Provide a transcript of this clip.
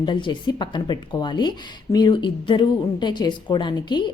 ఉండలు చేసి పక్కన పెట్టుకోవాలి. మీరు ఇద్దరు ఉంటే చేసుకోవడానికి.